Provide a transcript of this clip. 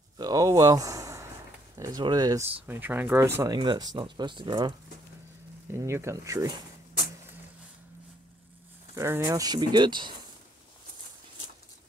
But oh well, it is what it is when you try and grow something that's not supposed to grow in your country. But everything else should be good.